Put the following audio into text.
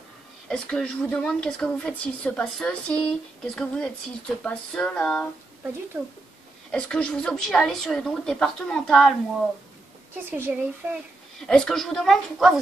Est-ce que je vous demande qu'est-ce que vous faites s'il se passe ceci? Qu'est-ce que vous faites s'il se passe cela? Pas du tout. Est-ce que je vous oblige à aller sur une route départementale, moi? Qu'est-ce que j'irai y faire? Est-ce que je vous demande pourquoi vous